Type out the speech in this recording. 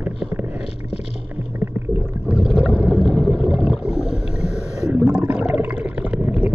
(no speech)